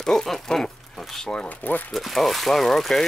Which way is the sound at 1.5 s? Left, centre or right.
Left.